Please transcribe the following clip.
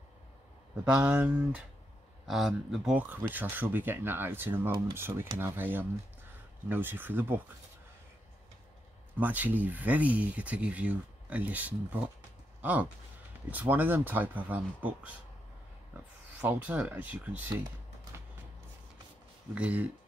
The band, the book, which I shall be getting that out in a moment so we can have a nosy through the book. I'm actually very eager to give you a listen, but oh, it's one of them type of books that folds out, as you can see, with the